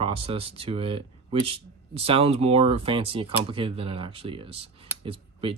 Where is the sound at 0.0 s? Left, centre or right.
Centre.